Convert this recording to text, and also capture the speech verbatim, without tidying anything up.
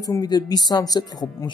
می‌ده. بیست هم ست که خب.